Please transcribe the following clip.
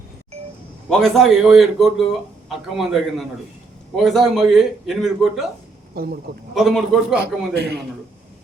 ఒకసారి 27 కోట్లు అక్రమం జరిగింది అన్నాడు. ఒకసారి మరి 8 కోట్లు 13 కోట్లు. 13 కోట్లు అక్రమం జరిగింది అన్నాడు.